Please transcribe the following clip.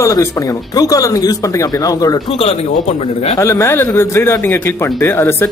Collar use பண்ணிக்கணும். True collar நீங்க use பண்றீங்க அப்படின்னா உங்களோட ட்ரூ காலர் நீங்க ஓபன் பண்ணிடுங்க. அதுல மேல இருக்கிற 3 டாட் நீங்க கிளிக் பண்ணிட்டு அதுல செட்